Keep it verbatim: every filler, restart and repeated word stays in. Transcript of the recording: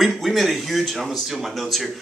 We, we made a huge, and I'm gonna steal my notes here.